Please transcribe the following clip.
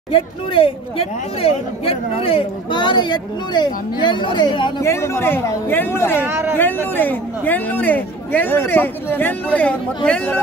800 800 800 பாறை 800 700 700 700 700 700 700 700 700.